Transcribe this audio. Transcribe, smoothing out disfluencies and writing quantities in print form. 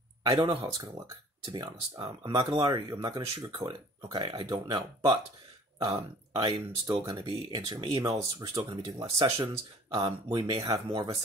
I don't know how it's going to look, to be honest. I'm not going to lie to you. I'm not going to sugarcoat it. Okay, I don't know. But I'm still going to be answering my emails. We're still going to be doing live sessions. We may have more of a